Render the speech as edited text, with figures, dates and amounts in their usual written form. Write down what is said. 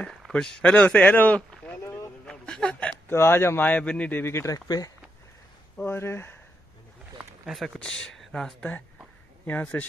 खुश, हेलो से हेलो। तो आज हम आए बिरनी देवी के ट्रैक पे और ऐसा कुछ रास्ता है यहाँ से।